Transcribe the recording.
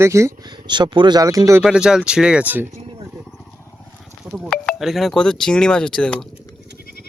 দেখি সব পুরো জাল কিন্তু ওই পারে জাল ছিঁড়ে গেছে। আর এখানে কত চিংড়ি মাছ হচ্ছে দেখো।